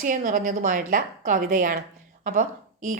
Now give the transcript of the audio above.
നിറഞ്ഞതുമായിട്ടുള്ള കവിതയാണ്. അപ്പോൾ ഈ